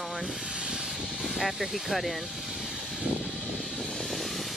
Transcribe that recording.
On after he cut in.